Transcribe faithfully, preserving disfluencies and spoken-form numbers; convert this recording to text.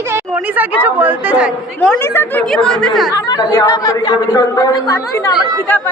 মনীষা কিছু বলতে চায়। মনীষা, তুই কি বলতে চাস? আমার খিদা পাচ্ছে, আমি কিছু বলতে পারছি না, আমার খিদা।